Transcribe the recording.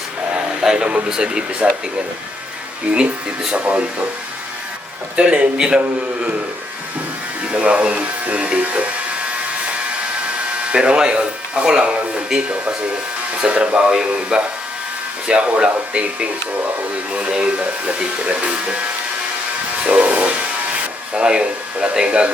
Tayo lang mag-isa dito sa ating unit dito sa condo. Actually, hindi lang ako nandito. Pero ngayon, ako lang ang nandito kasi sa trabaho yung iba. Kasi ako wala akong taping, so ako muna yung natitira dito. So, sa ngayon, wala tayong gagawin.